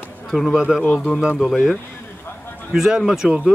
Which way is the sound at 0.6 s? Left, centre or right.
Centre.